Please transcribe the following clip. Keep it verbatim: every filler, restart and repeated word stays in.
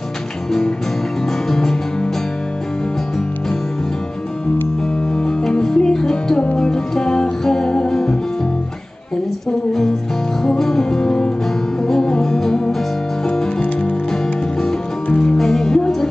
En we vliegen door de dagen en het voelt goed. En ik moet het.